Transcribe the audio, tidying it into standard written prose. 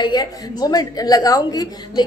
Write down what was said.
है वो मैं लगाऊंगी।